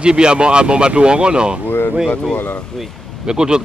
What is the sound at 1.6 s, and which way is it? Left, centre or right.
Speech, left.